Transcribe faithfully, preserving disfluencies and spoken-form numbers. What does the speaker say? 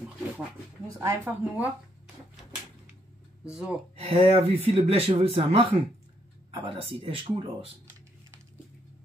Guck mal, ich muss einfach nur so. Hä, wie viele Bleche willst du da machen? Aber das sieht echt gut aus.